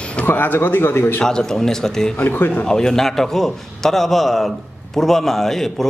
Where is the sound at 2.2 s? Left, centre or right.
Left.